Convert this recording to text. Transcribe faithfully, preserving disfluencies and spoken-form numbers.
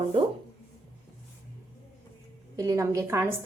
ಇಲ್ಲಿ ನಮಗೆ ಕಾಣಿಸ್ತಾ.